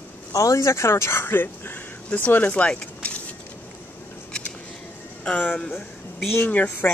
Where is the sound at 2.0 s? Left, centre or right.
Left.